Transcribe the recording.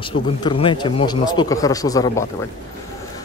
Что в интернете можно настолько хорошо зарабатывать.